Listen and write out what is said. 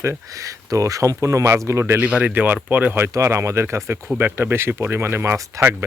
তো সম্পূর্ণ মাছগুলো ডেলিভারি দেওয়ার পরে হয়তো আর আমাদের কাছে খুব একটা বেশি পরিমাণে মাছ থাকবে।